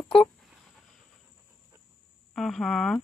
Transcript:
Ага.